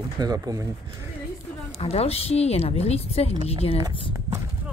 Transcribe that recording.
Nezapomeň. A další je na vyhlídce hvížděnec.